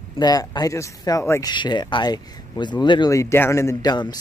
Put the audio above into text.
That I just felt like shit. I was literally down in the dumps.